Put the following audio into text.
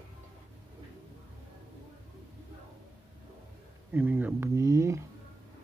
Ini nggak bunyi.